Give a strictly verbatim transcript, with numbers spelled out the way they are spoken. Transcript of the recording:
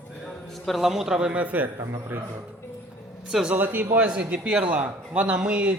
З перламутровим ефектом, наприклад. Це в золотій базі, де перла, вона миється.